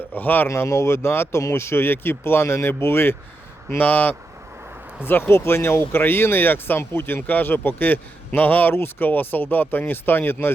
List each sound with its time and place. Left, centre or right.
0.2 s speech: left
0.4 s speech: left
3.8 s speech: left